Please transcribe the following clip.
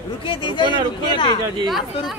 रुकिए तेजा जी, रुको ना तेजा जी।